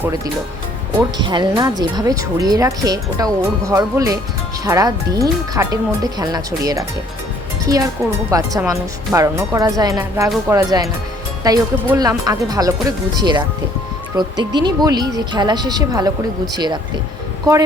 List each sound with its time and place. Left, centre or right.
0.9 s speech: centre